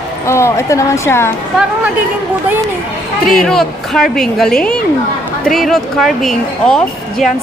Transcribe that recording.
Oh, ito naman siya. Parang nagiging Buddha yan eh. Tree root carving. Galing. Tree root carving of Gian.